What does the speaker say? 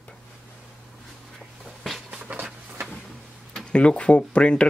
Look for printer.